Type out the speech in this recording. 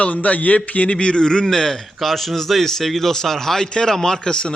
Kanalında yepyeni bir ürünle karşınızdayız sevgili dostlar. Hytera markasının.